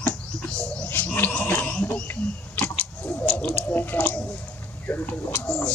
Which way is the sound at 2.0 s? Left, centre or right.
Left.